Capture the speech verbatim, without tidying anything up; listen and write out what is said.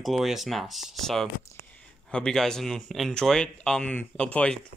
Glorious Mass. So, hope you guys enjoy it. Um, it'll probably